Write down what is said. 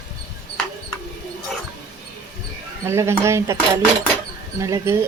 நல்லா வெங்காயம், தக்காளி, மிளகு.